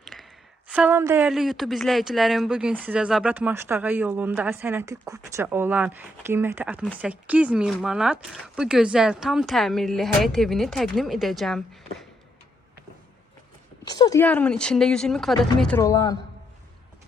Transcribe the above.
Salam dəyərli YouTube izləyicilərim. Bugün sizə Zabrat Maştağa yolunda sənəti kupça olan qiyməti 68 min manat bu gözəl tam təmirli həyət evini təqdim edəcəm. 2 sot yarımın içində 120 kvadrat metr olan.